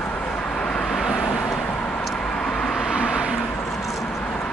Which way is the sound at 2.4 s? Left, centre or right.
Centre.